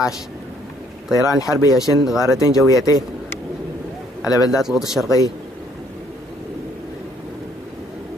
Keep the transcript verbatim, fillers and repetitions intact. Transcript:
عشر. طيران الحربي يشن غارتين جويتين على بلدات الغوطة الشرقية.